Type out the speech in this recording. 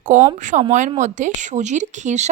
কম সময়ের মধ্যে সুজির খিরসা।